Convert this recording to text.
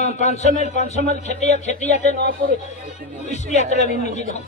500 मैल, 500 मैल खेतिया, खेतिया ते नवापूर इस्ती यात्रा मी निघी जाऊ।